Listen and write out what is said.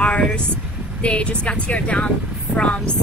They just got teared down from.